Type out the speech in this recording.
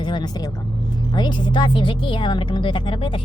Зелену стрілку. Але в іншій ситуації в житті я вам рекомендую так не робити.